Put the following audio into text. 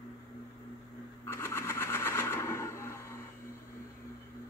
(no speech)